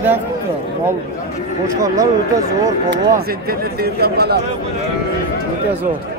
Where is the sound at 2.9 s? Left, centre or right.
Right.